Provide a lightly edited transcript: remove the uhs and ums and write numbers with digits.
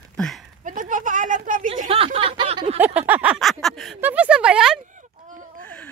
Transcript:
Ba't nagpapaalam ka, video? Tapos na ba yan?